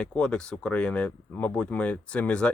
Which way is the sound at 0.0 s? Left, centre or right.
Centre.